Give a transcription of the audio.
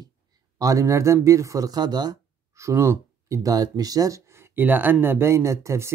Alimlerden bir fırka da şunu iddia etmişler. İlâ enne beyne tefsir.